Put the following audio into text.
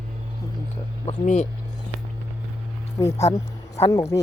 บักมี่ มีพันธุ์บักมี่